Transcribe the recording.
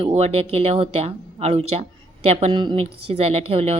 वड्या केल्या होत्या आळूच्या, त्या पण मी शिजायला ठेवल्या.